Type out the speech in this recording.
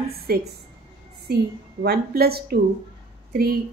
6, C 1 plus 2, 3.